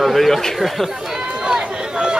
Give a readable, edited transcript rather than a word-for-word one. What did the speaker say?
Video.